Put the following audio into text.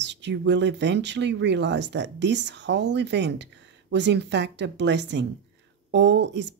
You will eventually realize that this whole event was in fact a blessing. All is